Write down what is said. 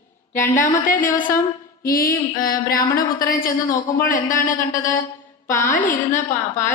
രണ്ടാമത്തെ ദിവസം ഈ ബ്രാഹ്മണപുത്രൻ ചെന്ന് നോക്കുമ്പോൾ എന്താണ് കണ്ടത്? പാലിരുന്ന.